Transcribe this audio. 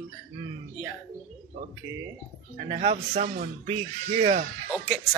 Yeah. Okay. And I have someone big here. Okay.